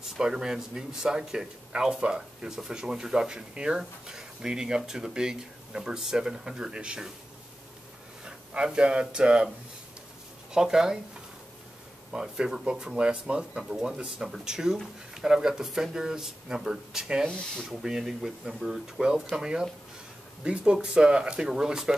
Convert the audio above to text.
Spider-Man's new sidekick, Alpha, his official introduction here, leading up to the big number 700 issue. I've got Hawkeye, my favorite book from last month, number 1. This is number 2. And I've got Defenders number 10, which will be ending with number 12 coming up. These books, I think, are really special.